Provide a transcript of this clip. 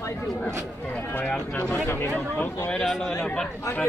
Y después nada más camina un poco era lo de las barcas.